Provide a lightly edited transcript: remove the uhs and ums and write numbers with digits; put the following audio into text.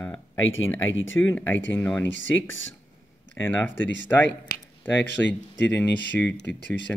1882 and 1896. And after this date, they actually didn't issue the 2 cent.